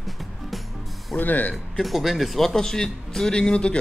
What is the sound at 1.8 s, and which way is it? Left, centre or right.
Speech, centre.